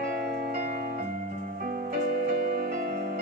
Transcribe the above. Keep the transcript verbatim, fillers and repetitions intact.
(no speech)